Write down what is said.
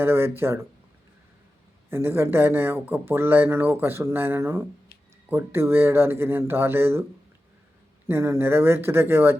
నెరవేర్చాడు. ఎందుకంటే ఆయన ఒక పొల్లైనను ఒక సున్నైనను కొట్టి వేయడానికి నేను రాలేదు, నేను నెరవేర్చుటకే.